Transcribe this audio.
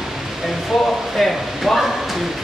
And 4 and 1, 2.